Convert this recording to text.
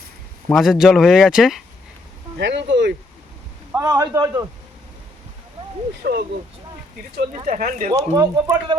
মাছের জল হয়ে গেছে। হ্যান্ডেল কই? হয়তো হয়তো 30-40টা হ্যান্ডেল।